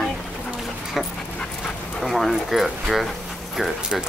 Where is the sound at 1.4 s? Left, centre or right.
Centre.